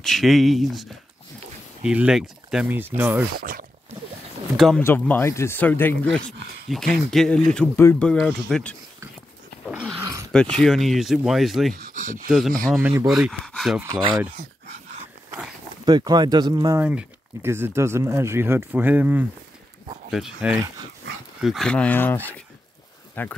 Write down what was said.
Cheese. He licked. That means no. Gums of might is so dangerous. You can't get a little boo-boo out of it. But she only uses it wisely. It doesn't harm anybody except Clyde. But Clyde doesn't mind because it doesn't actually hurt for him. But hey, who can I ask? That